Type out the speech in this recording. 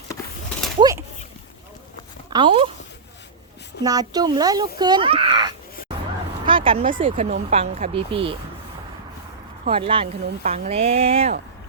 อุ้ย เอา หนาจุ่มเลยลุกขึ้น พากันมาซื้อขนมปังค่ะพี่พี่ๆฮอดร้านขนมปังแล้ว